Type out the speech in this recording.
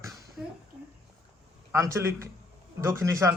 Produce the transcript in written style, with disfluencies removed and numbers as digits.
আঞ্চলিক দক্ষিণ এশিয়া।